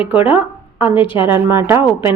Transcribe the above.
కూడా అందించారనమాట. ఓపెన్.